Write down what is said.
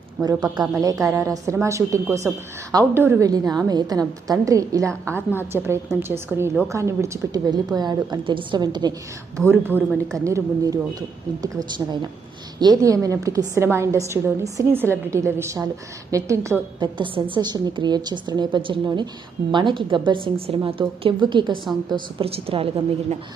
మరోపక్క Malaika Arora cinema shooting కోసం outdoor వెళ్లిన ఆమె తన తండ్రి ఇలా ఆత్మహత్య ప్రయత్నం చేసుకుని లోకాన్ని విడిచిపెట్టి వెళ్లిపోయాడు అని తెలిసిన వెంటనే భోరు భోరుమని కన్నీరు మున్నీరు అవుతూ ఇంటికి వచ్చిన వైనం. ఏది ఏమైనప్పటికీ సినిమా ఇండస్ట్రీలోని సినీ సెలబ్రిటీల విషయాలు నెట్టింట్లో పెద్ద సెన్సేషన్ని క్రియేట్ చేస్తున్న నేపథ్యంలోనే మనకి గబ్బర్ సింగ్ సినిమాతో కెవ్వుకేక సాంగ్తో సుపరిచితురాలుగా మిగిలిన.